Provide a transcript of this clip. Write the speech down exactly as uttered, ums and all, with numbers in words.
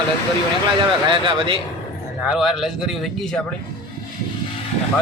લશ્કરીઓ નીકળ્યા છે હવે ઘાયા ઘા બધી, અને હારું હાર લશ્કરીઓ થઈ ગઈ છે આપણી.